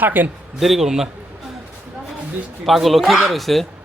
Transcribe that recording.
থাকেন, দেরি করুন না, পাগলও খেয়ে রয়েছে।